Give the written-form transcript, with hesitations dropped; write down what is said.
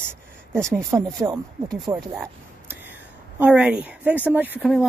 That's going to be fun to film. Looking forward to that. Alrighty. Thanks so much for coming along.